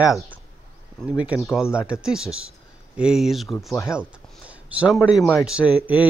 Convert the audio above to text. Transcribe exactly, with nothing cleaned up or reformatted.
Health. We can call that a thesis. A is good for health. Somebody might say A.